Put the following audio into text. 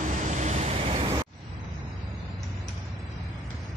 (no speech)